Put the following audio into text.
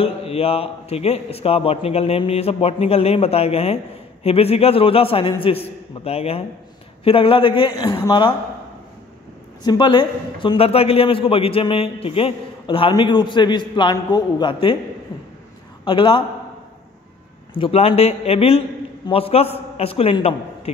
या ठीक है, इसका बॉटनिकल नेम, ये सब बॉटनिकल नेम बताए गए हैं, हिबिस्कस रोजा साइनेंसिस बताया गया है। फिर अगला देखिए हमारा सिंपल है, सुंदरता के लिए हम इसको बगीचे में, ठीक है, और धार्मिक रूप से भी इस प्लांट को उगाते हैं। अगला जो प्लांट है एबिल मॉस्कस एस्कुलेंटम, ठीक।